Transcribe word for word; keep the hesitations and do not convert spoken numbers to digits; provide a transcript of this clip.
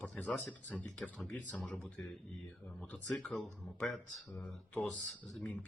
Транспортний засіб — це не тільки автомобіль, це може бути і мотоцикл, мопед, ТОЗ змін.